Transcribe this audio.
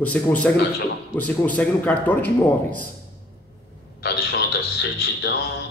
Você consegue no cartório de imóveis. Tá, deixa eu anotar. Certidão.